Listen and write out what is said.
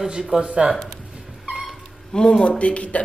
藤子さん。もう持ってきた。